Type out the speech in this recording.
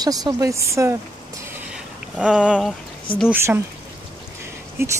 Особый с душем. И